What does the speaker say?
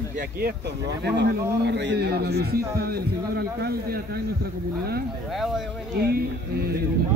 Y aquí esto lo vamos Tenemos el honor de la visita del señor alcalde acá en nuestra comunidad y.